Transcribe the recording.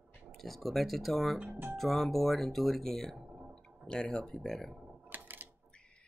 Just go back to the drawing board and do it again. That'll help you better.